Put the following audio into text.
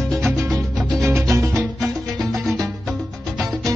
(no speech)